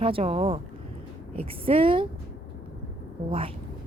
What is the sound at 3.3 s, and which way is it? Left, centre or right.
Speech, right.